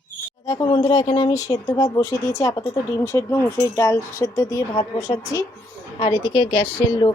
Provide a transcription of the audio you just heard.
দেখো বন্ধুরা, এখানে আমি সেদ্ধ ভাত বসিয়ে দিয়েছি। আপাতত ডিম সেদ্ধ, মুসুরির ডাল সেদ্ধ দিয়ে ভাত বসাচ্ছি। আর এদিকে গ্যাসের লোক।